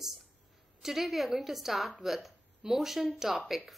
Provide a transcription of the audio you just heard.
Today we are going to start with motion topic